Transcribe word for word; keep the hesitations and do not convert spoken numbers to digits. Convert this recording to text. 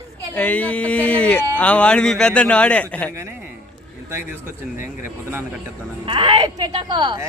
అయ్యి, ఆ వాడు మీ పెద్ద వాడే. కానీ ఇంతకి తీసుకొచ్చింది, ఇంక రేపు పొద్దున కట్టేస్తాను. పెట్టకు.